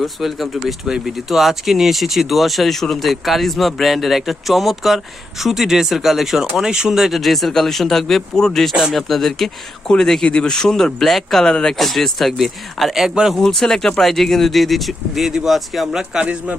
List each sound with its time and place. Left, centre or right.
0.0 s speech: centre
6.6 s speech: centre
7.1 s speech: centre
13.4 s speech: centre
16.2 s a man's voice: right